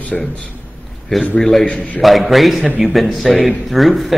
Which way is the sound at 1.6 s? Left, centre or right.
Left.